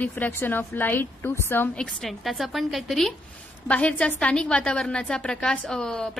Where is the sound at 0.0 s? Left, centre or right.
Left.